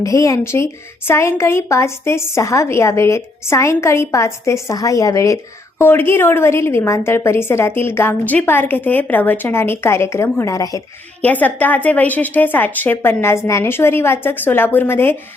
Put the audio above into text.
यांची सायंकाळी 5 ते 6 या वेळेत, सायंकाळी 5 ते 6 या वेळेत होटगी रोडवरील विमानतळ परिसरातील गांगजी पार्क येथे प्रवचन आणि कार्यक्रम होणार आहेत. या सप्ताहाचे वैशिष्ट्ये 750 ज्ञानेश्वरी वाचक सोलापूरमध्ये.